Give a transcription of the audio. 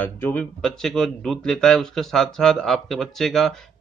जो भी बच्चे को दूध लेता है उसके साथ साथ आपके बच्चे का।